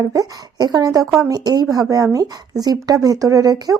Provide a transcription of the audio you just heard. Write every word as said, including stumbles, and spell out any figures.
এখানে দেখো, আমি এইভাবে আমি জিপটা ভেতরে রেখে।